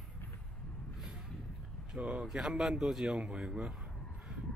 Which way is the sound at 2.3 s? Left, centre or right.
Centre.